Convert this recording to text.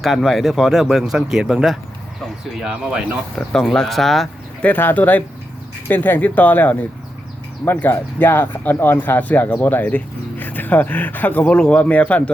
กันไว้เด้อพอเด้อเบิ่งสังเกตเบิ่งเด้อ ต้องซื้อยามาไว้เนาะ ต้องรักษา แต่ถ้าตัวใดเป็นแท้งติดต่อแล้วนี่ มันก็ยาอ่อนๆฆ่าเชื้อก็บ่ได้เดิ เฮาก็บ่รู้ว่าแม่พันธุ์